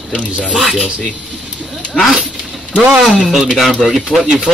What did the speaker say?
Don't use that DLC. Ah! No! You pulled me down, bro. You pulled.